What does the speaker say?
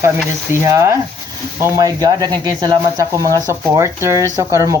Families diha. Oh my God, daghan kay salamat sa akong mga supporters. So karon mo.